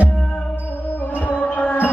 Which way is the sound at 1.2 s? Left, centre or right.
Left.